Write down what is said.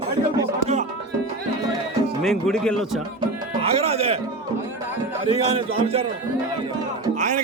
మేము గుడికి వెళ్ళొచ్చా? ఆగరాదే హరిగానే స్వామిచారం ఆయన.